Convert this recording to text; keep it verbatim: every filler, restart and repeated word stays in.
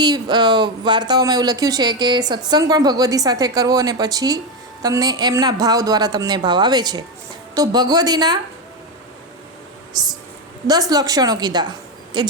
વાર્તાઓમાં એવું લખ્યું છે કે સત્સંગ પણ ભગવદી સાથે કરવો અને પછી તમને એમના ભાવ દ્વારા તમને ભાવ આવે છે. તો ભગવદીના દસ લક્ષણો કીધા કે.